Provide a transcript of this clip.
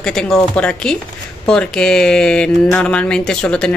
Que tengo por aquí, porque normalmente suelo tener.